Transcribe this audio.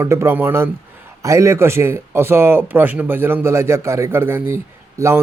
मोठ्या प्रमाणान आयले कशें असो प्रश्न बजरंग दलाच्या कार्यकर्त्यांनी लावन.